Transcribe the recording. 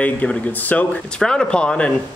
Give it a good soak. It's frowned upon and